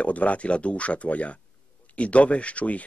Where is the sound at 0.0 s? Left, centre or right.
Left.